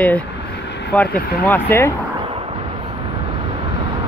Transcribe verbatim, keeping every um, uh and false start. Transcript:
Foarte frumoase.